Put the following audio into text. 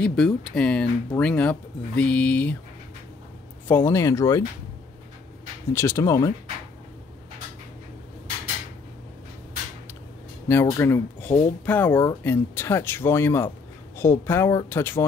Reboot and bring up the FallenAndroid in just a moment. Now we're going to hold power and touch volume up. Hold power, touch volume.